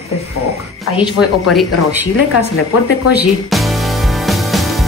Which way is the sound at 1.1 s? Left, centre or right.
Left.